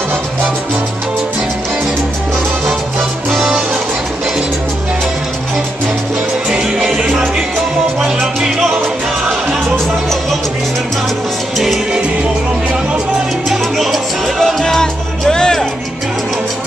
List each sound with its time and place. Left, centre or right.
3.3 s music: centre
6.5 s music: centre
7.0 s music: right
8.0 s salsa music: centre
11.5 s music: centre
13.5 s salsa music: centre
14.4 s music: centre